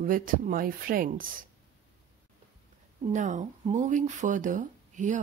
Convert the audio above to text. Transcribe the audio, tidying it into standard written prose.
With my friends. Now, moving further, here.